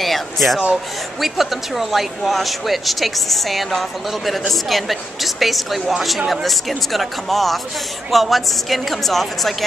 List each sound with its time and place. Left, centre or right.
0.0 s speech: centre